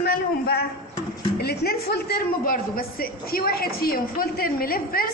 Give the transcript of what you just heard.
مالهم بقى؟ الاتنين full term برضو، بس في واحد فيهم full term live birth.